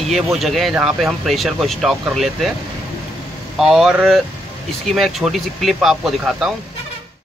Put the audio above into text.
ये वो जगह है जहाँ पे हम प्रेशर को स्टॉक कर लेते हैं। और इसकी मैं एक छोटी सी क्लिप आपको दिखाता हूँ।